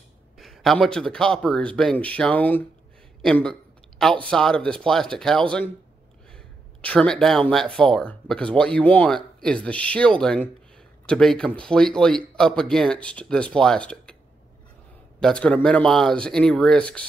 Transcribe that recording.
How much of the copper is being shown in outside of this plastic housing? Trim it down that far, because what you want is the shielding to be completely up against this plastic. That's going to minimize any risks.